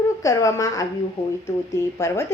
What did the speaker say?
કરવામાં આવ્યું હોય તો તે પર્વત.